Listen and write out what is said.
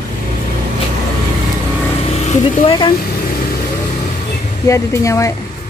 Di ditu wae, Kang. Ya, di dinya wae.